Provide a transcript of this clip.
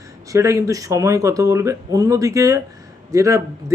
সেটা কিন্তু সময় কথা বলবে। অন্যদিকে যেটা